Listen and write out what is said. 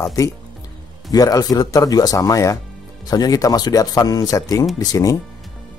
URL filter juga sama ya. Selanjutnya kita masuk di advanced setting di sini.